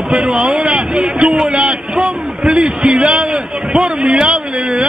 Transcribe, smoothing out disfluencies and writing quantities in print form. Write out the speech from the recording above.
Pero ahora tuvo la complicidad formidable de